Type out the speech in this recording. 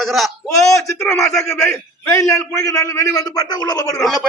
ஓ, சித்திரை மாசாக்கு வெயில் நாள் போய் நாள் வெளியே வந்து பார்த்தா உள்ள போய் படுக்கிறான். உள்ள.